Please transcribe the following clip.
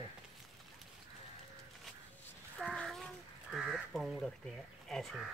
इधर पाँव रखते हैं ऐसे।